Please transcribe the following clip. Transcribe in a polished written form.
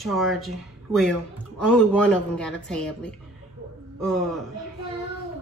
Charger. Well, only one of them got a tablet.